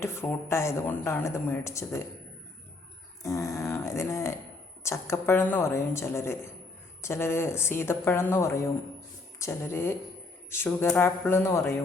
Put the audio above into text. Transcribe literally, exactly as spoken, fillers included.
ഫ്രൂട്ടായത് കൊണ്ടാണ് ഇത് മേടിച്ചത്. ഇതിനെ ചക്കപ്പഴം എന്ന് പറയും ചിലർ, ചിലർ സീതപ്പഴം എന്ന് പറയും, ചിലർ ഷുഗർ ആപ്പിൾ എന്ന് പറയും.